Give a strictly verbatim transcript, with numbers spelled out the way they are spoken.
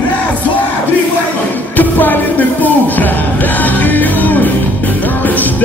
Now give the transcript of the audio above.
Раз, два, три, поймай, тополиный пух, жара, июнь, ночь.